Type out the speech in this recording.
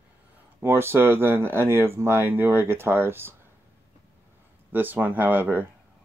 More so than any of my newer guitars. This one, however,